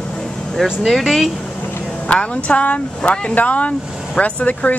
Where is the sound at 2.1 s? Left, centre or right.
Left.